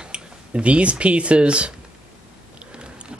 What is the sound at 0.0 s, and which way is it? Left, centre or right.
Speech, right.